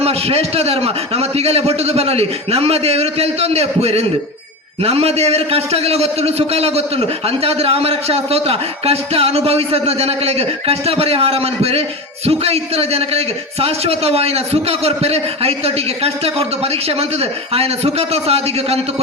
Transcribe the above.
ಶ್ರೇಷ್ಠ ಧರ್ಮ. ನಮ್ಮ ತಿಗಲೆ ಬೊಟ್ಟುದು ಬನಲಿ ನಮ್ಮ ದೇವರು ತೆಲ್ತೊಂದೇ ಪೂರೆಂದು. ನಮ್ಮ ದೇವರು ಕಷ್ಟಗಳ ಗೊತ್ತುಂಡು, ಸುಖಲ ಗೊತ್ತುಂಡು. ಅಂಚಾದ ರಾಮರಕ್ಷಾ ಸ್ತೋತ್ರ ಕಷ್ಟ ಅನುಭವಿಸದ ಜನಕಲಿಗೆ ಕಷ್ಟ ಪರಿಹಾರ ಮನ್ಪೇರೆ, ಸುಖ ಇತ್ತರ ಜನಕಲಿಗೆ ಶಾಶ್ವತವಾಯಿನ ಸುಖ ಕೊರ್ಪೆರೆ. ಐತೊಟ್ಟಿಗೆ ಕಷ್ಟ ಕೊರ್ದು ಪರೀಕ್ಷೆ ಮಂತದ ಆಯನ ಸುಖತ ಸಾದಿಗೆ ಕಂತು.